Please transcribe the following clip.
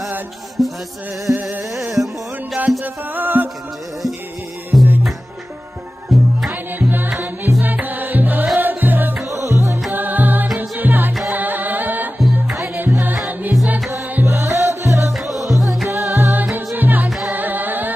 ፈጽሞ እንዳልጠፋ ክንድህ ይዘኛል። ኃይልን በሚሰጠኝ በክርስቶስ ሁሉን እችላለሁ። ኃይልን በሚሰጠኝ በክርስቶስ ሁሉን እችላለሁ።